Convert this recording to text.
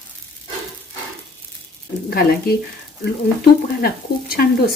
घाला की तूप घाला, खूप छान डोसा.